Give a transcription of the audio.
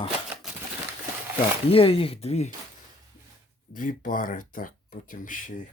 Так, є їх дві пари. Так, потім ще їх.